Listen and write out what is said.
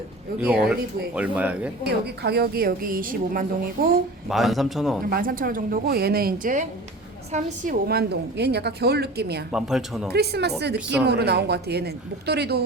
여기 이거 알리부에. 얼마야 이게? 여기 가격이 여기 25만 동이고 13,000원. 13,000원 정도고 얘는 이제 35만 동. 얘는 약간 겨울 느낌이야. 18,000원. 크리스마스 느낌으로 비싸네. 나온 것 같아. 얘는 목도리도.